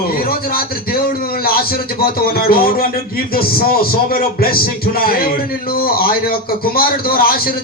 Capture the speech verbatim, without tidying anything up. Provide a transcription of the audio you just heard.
ఈ రోజు రాత్రి దేవుడు మిమ్మల్ని ఆశీర్వదించబోతూ ఉన్నాడు. God want to give the so- sower of blessing tonight. దేవుడు నిన్ను ఆయన యొక్క కుమారుడి ద్వారా.